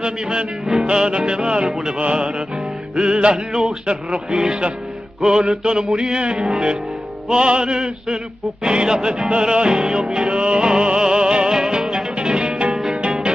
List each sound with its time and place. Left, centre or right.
0.0 s music: right